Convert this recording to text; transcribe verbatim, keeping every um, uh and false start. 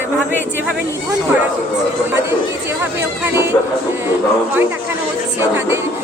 ভাবে যেভাবে নিধন করা হচ্ছে, তাদেরকে যেভাবে ওখানে ভয় দেখানো হচ্ছে, তাদের।